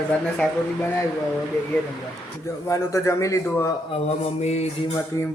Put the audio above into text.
ભાતના શાક રોટલી બનાવ્યું, હવે બેસીએ જમવા. જમવાનું તો જમી લીધું. હવે મમ્મી જીમ હતું એમ.